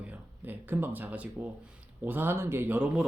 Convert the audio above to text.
네, 금방 작아지고 오사하는 게 여러모로.